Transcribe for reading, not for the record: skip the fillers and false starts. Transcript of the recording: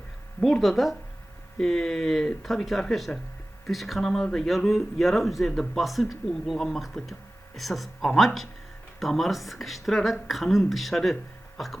Burada da tabii ki arkadaşlar dış kanamada da yara üzerinde basınç uygulanmaktaki esas amaç damarı sıkıştırarak kanın dışarı akması.